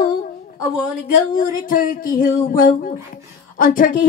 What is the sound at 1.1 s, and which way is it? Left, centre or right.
A woman's voice, left.